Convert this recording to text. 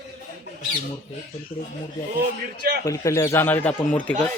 अशी मूर्ती आहे. पलीकडे एक मूर्ती, आपण पलीकडे जाणार आहेत आपण मूर्तीकडे.